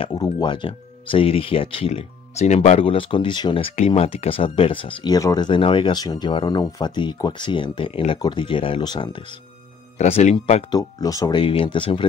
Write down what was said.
Uruguaya se dirigía a Chile. Sin embargo, las condiciones climáticas adversas y errores de navegación llevaron a un fatídico accidente en la cordillera de los Andes. Tras el impacto, los sobrevivientes